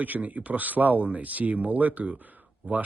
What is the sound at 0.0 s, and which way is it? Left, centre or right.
Speech, right.